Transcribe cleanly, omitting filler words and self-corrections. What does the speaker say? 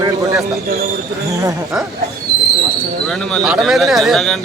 కొట్టేస్తా. చూడండి మళ్ళీ. ఆడ మీదనే అదే.